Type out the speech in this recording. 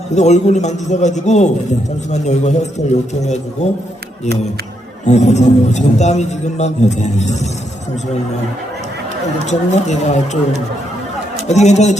그래서 얼굴을 만지셔가지고 잠시만요. 이거 헤어스타일 이렇게 해가지고 예. 아, 감사합니다. 지금 땀이 지금 막 잠시만요. 괜찮나? 얘가 좀 어떻게 괜찮아요?